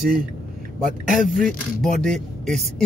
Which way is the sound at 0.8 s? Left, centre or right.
Centre.